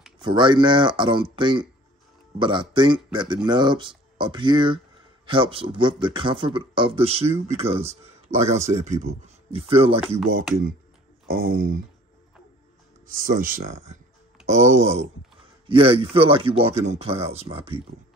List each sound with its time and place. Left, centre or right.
0.2 s a man's voice: centre
13.0 s speech: right